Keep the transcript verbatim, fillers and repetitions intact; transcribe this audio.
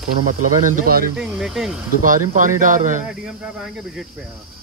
कोनो मतलब है नहीं। दोपहर मीटिंग मीटिंग दोपहर में पानी डाल रहे हैं। डी एम साहब आएंगे विजिट पे। हाँ।